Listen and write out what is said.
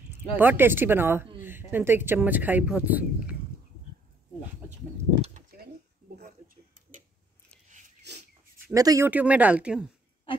बहुत टेस्टी बनाओ। मैंने तो एक चम्मच खाई, बहुत सुंदर। अच्छा। बहुत अच्छे। मैं तो यूट्यूब में डालती हूँ।